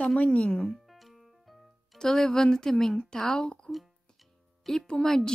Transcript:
Tamaninho. Tô levando também talco e pomadinha.